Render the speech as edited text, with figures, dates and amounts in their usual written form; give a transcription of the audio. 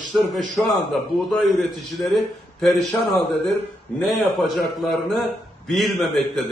Ve şu anda buğday üreticileri perişan haldedir. Ne yapacaklarını bilmemektedir.